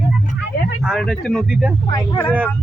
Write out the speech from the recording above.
আর এটা হচ্ছে নদীটা।